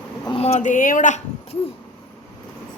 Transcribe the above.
అమ్మా దేవుడా.